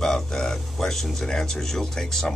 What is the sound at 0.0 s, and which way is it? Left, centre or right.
Speech, centre.